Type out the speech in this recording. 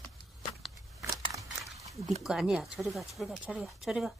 네 거 아니야. 저리 가, 저리 가, 저리 가, 저리 가.